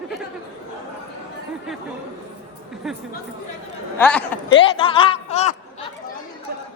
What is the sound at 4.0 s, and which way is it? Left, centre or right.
Speech, centre.